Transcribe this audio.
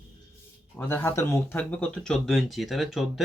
আমাদের হাতের মুখ থাকবে কত? 14 ইঞ্চি। তাহলে 14।